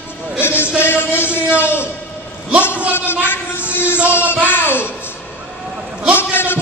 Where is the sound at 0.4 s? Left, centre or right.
Left.